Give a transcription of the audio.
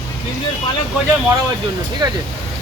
সিঁদুরের পালক গজায় মরাবার জন্য, ঠিক আছে।